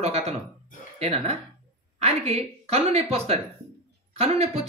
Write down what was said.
ఒక అతను ఏనన్నా ఆయనకి కన్ను నొప్పి వస్తుంది. కన్ను నొప్పి.